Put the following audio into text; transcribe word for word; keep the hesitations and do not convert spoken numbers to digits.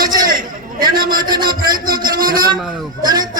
છે એના માટેના પ્રયત્નો કરવાના. દરેક.